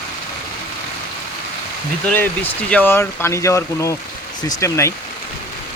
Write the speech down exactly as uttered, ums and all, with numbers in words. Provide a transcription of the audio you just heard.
ভিতরে বৃষ্টি যাওয়ার, পানি যাওয়ার কোনো সিস্টেম নাই।